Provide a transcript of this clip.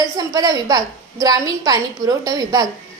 जलसंपदा विभाग, ग्रामीण पाणी पुरवठा विभाग.